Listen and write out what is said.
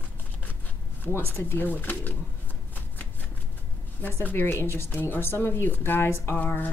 Wants to deal with you. That's a very interesting. Or some of you guys are